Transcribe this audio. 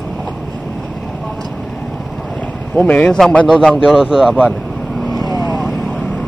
我每天上班都这样丢垃圾啊，不然呢？